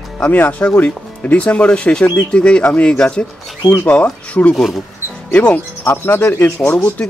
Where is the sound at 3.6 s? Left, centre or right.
Left.